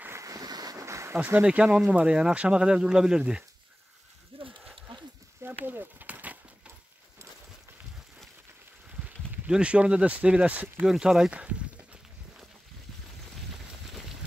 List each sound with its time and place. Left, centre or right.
0.2 s vehicle: right
0.8 s a sound: right
1.4 s speech: centre
5.4 s a sound: right
9.5 s speech: centre
10.9 s walk: centre